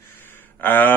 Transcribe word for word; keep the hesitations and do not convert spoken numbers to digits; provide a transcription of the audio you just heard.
Um,